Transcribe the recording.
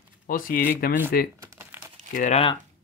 O si directamente quedará.